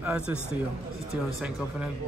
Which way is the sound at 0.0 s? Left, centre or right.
Centre.